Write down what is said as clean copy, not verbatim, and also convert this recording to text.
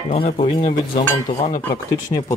I one powinny być zamontowane praktycznie po